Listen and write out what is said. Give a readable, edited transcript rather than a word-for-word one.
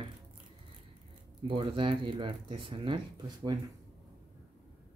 Bordar y lo artesanal, pues bueno.